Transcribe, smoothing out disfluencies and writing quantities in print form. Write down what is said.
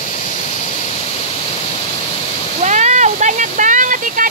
Wow, banyak banget ikan.